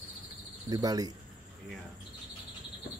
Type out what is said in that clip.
Di Bali. Iya.